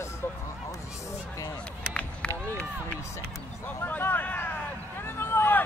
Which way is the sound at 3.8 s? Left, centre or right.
Left.